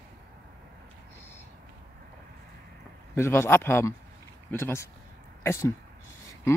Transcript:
Willst du was abhaben? Willst du was essen? Hm?